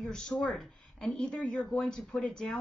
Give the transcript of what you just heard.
Your sword, and either you're going to put it down.